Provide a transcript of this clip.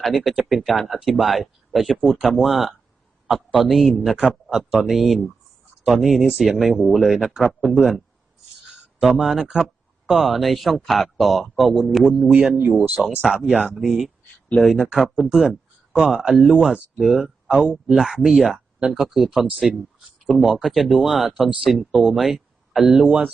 อันนี้ก็จะเป็นการอธิบาย เราจะพูดคำว่า อัตตอนีนนะครับอัตตอนีน ตอนนี้นี่เสียงในหูเลยนะครับเพื่อนๆต่อมานะครับก็ในช่องปากต่อก็วนเวียนอยู่ 2-3 อย่างนี้เลยนะครับเพื่อนๆก็อัลลวสหรือเอาละฮมียะนั่นก็คือทอนซิลคุณหมอก็จะดูว่าทอนซิลโตไหมอัลลวส